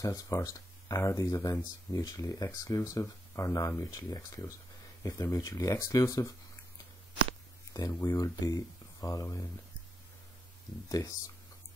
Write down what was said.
Ourselves first, are these events mutually exclusive or non-mutually exclusive? If they're mutually exclusive, then we will be following this.